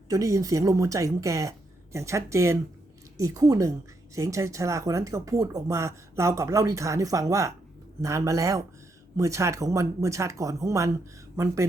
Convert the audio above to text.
จนได้ยินเสียงลมหายใจของแกอย่างชัดเจน อีกคู่หนึ่ง เสียงชายชราคนนั้นก็พูดออกมาราวกับเล่านิทานให้ฟังว่า นานมาแล้ว เมื่อชาติก่อนของมัน มันเป็น